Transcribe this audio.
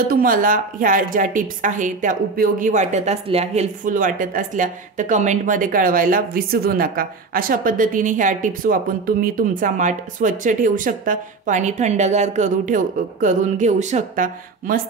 तुम्हाला ह्या ज्या टिप्स आहे त्या उपयोगी वाटत असल्या, हेल्पफुल वाटत असल्या तर कमेंटमध्ये कळवायला विसरू नका. अशा पद्धतीने ह्या टिप्स वापरून तुम्ही तुमचा माठ स्वच्छ ठेवू शकता, पाणी थंडगार करून घेऊ शकता. मस्त.